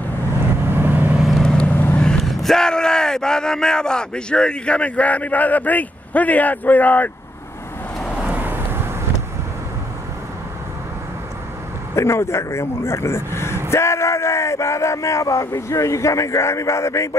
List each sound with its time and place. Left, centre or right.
0.7 s vehicle: right
1.4 s vehicle: centre
2.0 s speech: centre; by 7.1 s left
8.3 s vehicle: right
11.9 s speech: left